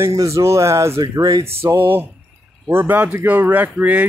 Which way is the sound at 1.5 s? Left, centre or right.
Right.